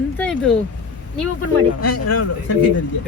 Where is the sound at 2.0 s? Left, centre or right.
Left.